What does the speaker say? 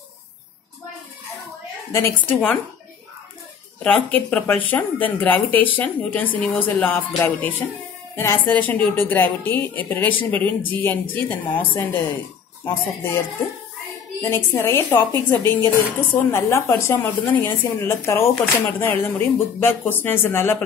The next one, rocket propulsion, then gravitation, Newton's universal law of gravitation, then acceleration due to gravity, a relation between G and G, then mass and mass of the earth. The next நிறைய topics அப்படிங்கிறது இருக்குது. So நல்லா படித்தா மட்டும்தான் நீங்கள் என்ன செய்ய முடியும், நல்லா தரவு படித்தா மட்டும்தான் எழுத முடியும். Book back question answer நல்லா.